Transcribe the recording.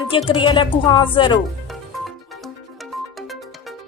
అంత్యక్రియలకు హాజరు.